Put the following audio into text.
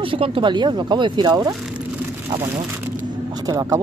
No sé cuánto valía, os lo acabo de decir ahora. Ah, bueno, es que lo acabo.